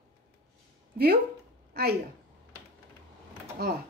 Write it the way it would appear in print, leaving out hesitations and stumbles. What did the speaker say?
Viu? Aí, ó. Ó.